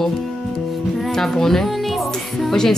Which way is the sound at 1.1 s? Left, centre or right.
Centre.